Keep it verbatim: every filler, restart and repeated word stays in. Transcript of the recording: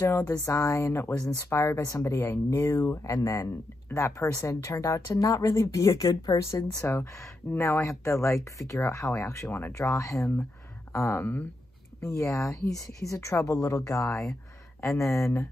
Original design was inspired by somebody I knew, and then that person turned out to not really be a good person, so now I have to like figure out how I actually want to draw him. Um, yeah, he's he's a troubled little guy. And then